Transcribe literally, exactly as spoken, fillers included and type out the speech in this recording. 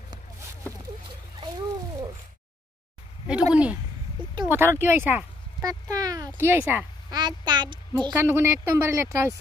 এইটো কোনি? পথাৰত কিয় আহিছা? কি আহিছা? মুখখন দেখোন একদম বাৰে লেতেৰা হৈছে।